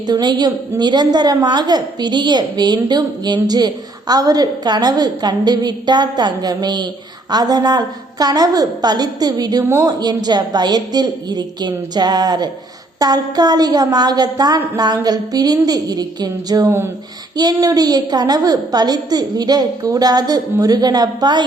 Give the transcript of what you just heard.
துணையும் நிரந்தரமாக பிரிய வேண்டும் என்று அவர் கனவு கண்டுவிட்டார் தங்கமே. அதனால் கனவு பலித்து விடுமோ என்ற பயத்தில் இருக்கின்றார். தற்காலிகமாகத்தான் நாங்கள் பிரிந்து இருக்கின்றோம். என்னுடைய கனவு பலித்து விடக்கூடாது முருகனப்பா.